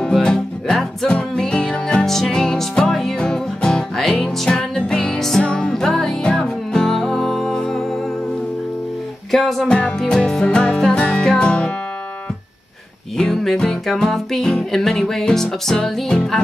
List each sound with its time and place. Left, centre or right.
0.0 s music: centre
4.5 s music: centre
9.7 s music: left
13.2 s music: centre